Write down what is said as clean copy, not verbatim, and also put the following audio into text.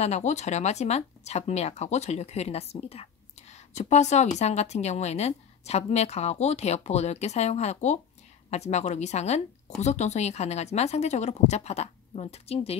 간단하고 저렴하지만 잡음에 약하고 전력 효율이 낮습니다. 주파수와 위상 같은 경우에는 잡음에 강하고 대역폭을 넓게 사용하고 마지막으로 위상은 고속 전송이 가능하지만 상대적으로 복잡하다. 이런 특징들이.